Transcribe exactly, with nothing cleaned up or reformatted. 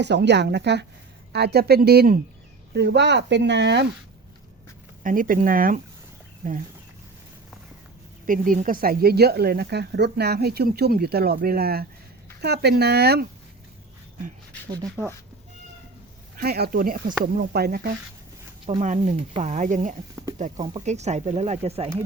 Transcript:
สองอย่างนะคะ อาจจะเป็นดิน หรือว่าเป็นน้ำ อันนี้เป็นน้ำ นะ เป็นดินก็ใส่เยอะๆเลยนะคะ รดน้ำให้ชุ่มๆอยู่ตลอดเวลา ถ้าเป็นน้ำ โทษนะก็ ให้เอาตัวนี้ผสมลงไปนะคะ ประมาณหนึ่งฝาอย่างเงี้ย แต่ของป้าเก๊กใส่ไปแล้วเราจะใส่ให้